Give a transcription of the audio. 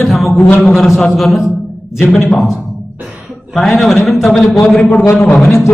ठाउँमा गुगलमा गएर सर्च गर्नुहोस्, जे पनि पाउँछ। पाएन भने पनि तपाईँले बग रिपोर्ट गर्नुभयो भने।